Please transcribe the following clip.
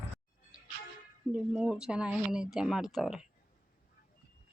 ಇಲ್ಲಿ ಮೂರು ಜನ ಹಿಂಗೆ ನಿದ್ದೆ ಮಾಡ್ತವ್ರೆ.